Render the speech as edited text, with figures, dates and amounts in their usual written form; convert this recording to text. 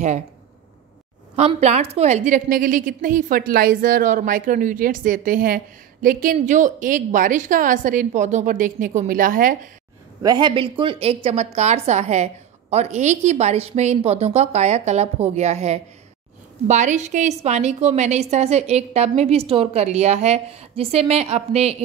है। हम प्लांट्स को हेल्दी रखने के लिए कितने ही फर्टिलाइज़र और माइक्रोन्यूट्रिएंट्स देते हैं, लेकिन जो एक बारिश का असर इन पौधों पर देखने को मिला है वह बिल्कुल एक चमत्कार सा है और एक ही बारिश में इन पौधों का कायाकल्प हो गया है। बारिश के इस पानी को मैंने इस तरह से एक टब में भी स्टोर कर लिया है, जिसे मैं अपने